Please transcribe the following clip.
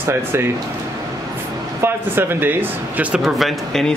I'd say 5 to 7 days, just to prevent any